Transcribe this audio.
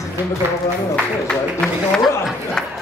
Gonna run.